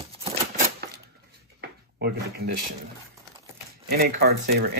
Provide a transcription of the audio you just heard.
Look at the condition. In a card saver.